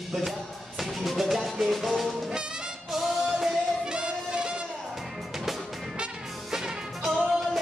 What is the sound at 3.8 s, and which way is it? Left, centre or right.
Music, right.